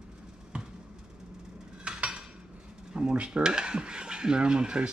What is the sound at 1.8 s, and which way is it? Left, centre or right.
Dishes, right.